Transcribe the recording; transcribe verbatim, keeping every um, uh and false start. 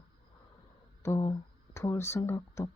또 도울 생각도.